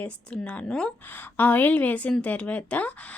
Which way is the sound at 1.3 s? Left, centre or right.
Left.